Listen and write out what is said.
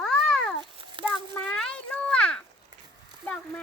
ดอกไม้รั่ว ดอกไม้